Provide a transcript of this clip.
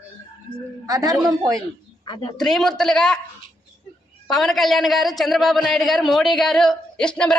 అధర్మం పోయింది. త్రిమూర్తులుగా పవన్ కళ్యాణ్ గారు, చంద్రబాబు నాయుడు గారు, మోడీ గారు ఇష్టం.